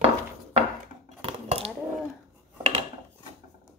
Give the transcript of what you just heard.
Butter.